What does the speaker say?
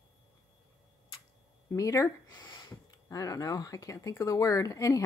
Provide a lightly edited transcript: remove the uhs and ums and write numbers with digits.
meter. I don't know. I can't think of the word.